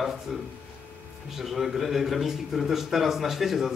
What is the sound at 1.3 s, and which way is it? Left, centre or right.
A man's voice, centre.